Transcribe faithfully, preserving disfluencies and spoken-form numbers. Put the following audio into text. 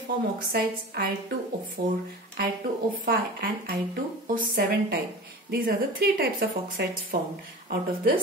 Form oxides I two O four, I two O five and I two O seven type. These are the three types of oxides formed. Out of this,